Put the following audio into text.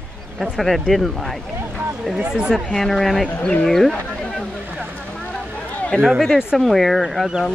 That's what I didn't like. This is a panoramic view. And over there somewhere are the